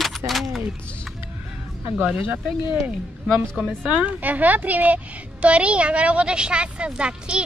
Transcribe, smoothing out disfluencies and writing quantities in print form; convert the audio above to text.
7. Agora eu já peguei. Vamos começar? Aham, primeiro. Torinho, agora eu vou deixar essas daqui.